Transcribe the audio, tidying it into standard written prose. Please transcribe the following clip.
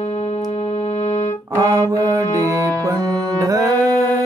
आवडे पंढ.